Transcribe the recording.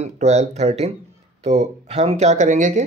12, 13। तो हम क्या करेंगे कि